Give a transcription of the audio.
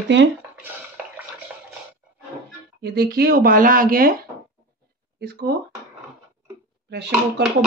हैं। ये देखिए उबाला आ गया है। इसको प्रेशर कुकर को।